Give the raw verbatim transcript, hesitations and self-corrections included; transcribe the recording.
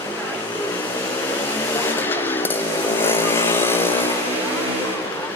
(no speech)